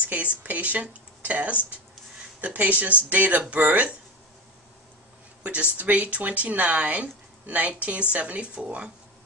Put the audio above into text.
Case patient test, the patient's date of birth, which is 3/29/1974.